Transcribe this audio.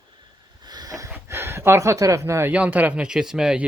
Arxa tərəfinə, yan tərəfinə keçməyə.